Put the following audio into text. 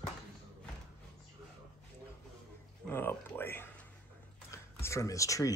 Oh boy. It's from his tree.